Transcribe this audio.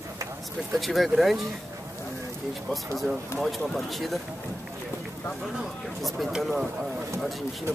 A expectativa é grande, que a gente possa fazer uma ótima partida, respeitando a Argentina.